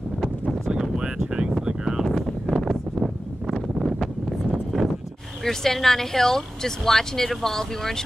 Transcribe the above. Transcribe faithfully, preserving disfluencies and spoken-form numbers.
It's like a wedge heading for the ground. We were standing on a hill, just watching it evolve. We weren't sure.